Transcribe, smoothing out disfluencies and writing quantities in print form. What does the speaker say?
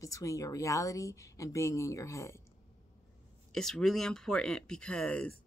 Between your reality and being in your head. It's really important because